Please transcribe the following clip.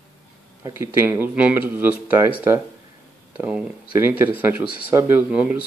Aqui tem os números dos hospitais, tá? Então, seria interessante você saber os números.